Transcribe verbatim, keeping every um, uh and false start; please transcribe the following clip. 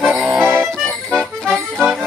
(no speech)